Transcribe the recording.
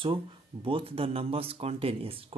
So both the numbers contain a square.